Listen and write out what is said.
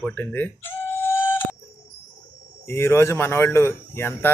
కొట్టింది. ఈరోజు మనవాళ్ళు ఎంత